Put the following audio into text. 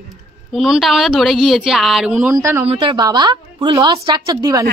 উনুনটা আমাদের ধরে গিয়েছে, আর উনুনটা নম্রতার বাবা পুরো লোহা স্ট্রাকচার দিয়ে বানিয়েছে।